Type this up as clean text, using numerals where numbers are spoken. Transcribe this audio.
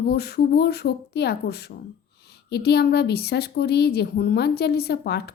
শুভ শক্তি আকর্ষণ। এটি আমরা বিশ্বাস করি যে হনুমান চালিসা পাঠ।